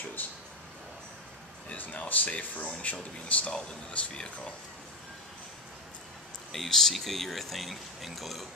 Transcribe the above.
It is now safe for a windshield to be installed into this vehicle. I use Sika urethane and glue.